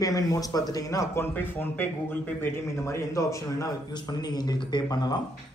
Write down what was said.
Payment modes பார்த்துட்டிங்கன்னா account pay, PhonePe, Google Pay, Paytm இந்த மாதிரி எந்த ஆப்ஷன் வேணால் யூஸ் பண்ணி நீங்கள் எங்களுக்கு பே பண்ணலாம்.